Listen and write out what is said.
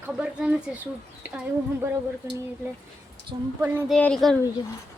ખબર તો નથી શૂટ આવ્યું હું બરોબર કે નહીં, એટલે ચંપલની તૈયારી કરવી જોઈએ.